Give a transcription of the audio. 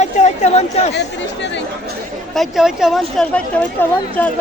বাচ্চা বাচ্চা 50, বাচ্চা বাচ্চা 50, বাচ্চা বাচ্চা 50।